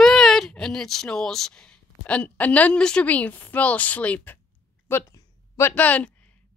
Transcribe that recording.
Bed, and it snores. And then Mr. Bean fell asleep. But then.